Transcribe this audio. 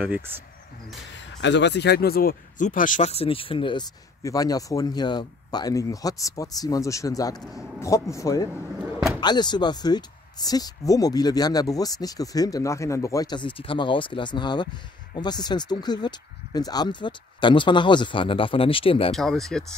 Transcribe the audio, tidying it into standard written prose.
Unterwegs. Also was ich halt nur so super schwachsinnig finde, ist, wir waren ja vorhin hier bei einigen Hotspots, wie man so schön sagt, proppenvoll, alles überfüllt, zig Wohnmobile. Wir haben da bewusst nicht gefilmt, im Nachhinein bereue ich, dass ich die Kamera rausgelassen habe. Und was ist, wenn es dunkel wird, wenn es Abend wird? Dann muss man nach Hause fahren, dann darf man da nicht stehen bleiben. Ich habe es jetzt.